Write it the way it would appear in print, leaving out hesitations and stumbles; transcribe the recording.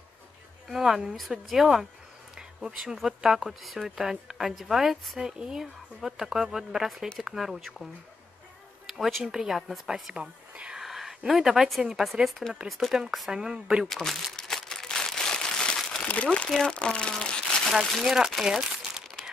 Ну ладно, не суть дела. В общем, вот так вот все это одевается. И вот такой вот браслетик на ручку. Очень приятно, спасибо. Ну и давайте непосредственно приступим к самим брюкам. Брюки размера S.